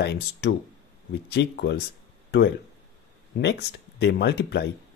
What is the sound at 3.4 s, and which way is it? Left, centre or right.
Speech, left.